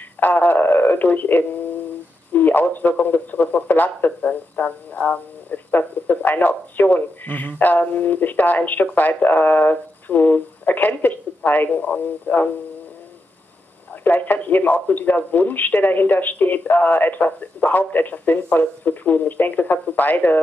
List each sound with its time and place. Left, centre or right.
0.2 s speech: left
14.0 s speech: left